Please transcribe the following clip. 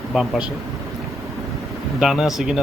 বাম পাশে, ডানে আছে কিনা।